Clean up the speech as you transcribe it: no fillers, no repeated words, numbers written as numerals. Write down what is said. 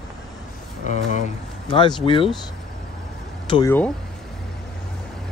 Nice wheels. Toyo.